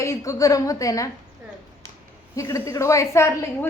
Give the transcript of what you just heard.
इतकं गरम होतंय ना, इकडे तिकडे वाय सारलं की.